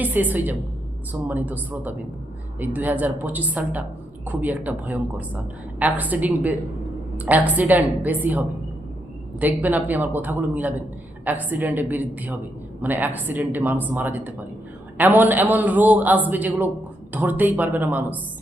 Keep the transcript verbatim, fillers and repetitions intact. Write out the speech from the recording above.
শেষ হয়ে যাব। সম্মানিত শ্রোতাবিন্দু, এই দুই হাজার পঁচিশ সালটা খুবই একটা ভয়ঙ্কর সাল। অ্যাক্সিডেন্ট অ্যাক্সিডেন্ট বেশি হবে, দেখবেন আপনি আমার কথাগুলো মিলাবেন, অ্যাক্সিডেন্টে বৃদ্ধি হবে, মানে অ্যাক্সিডেন্টে মানুষ মারা যেতে পারে। এমন এমন রোগ আসবে যেগুলো ধরতেই পারবে না মানুষ।